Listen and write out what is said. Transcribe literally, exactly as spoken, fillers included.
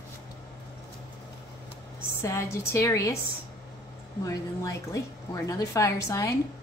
Sagittarius, more than likely, or another fire sign.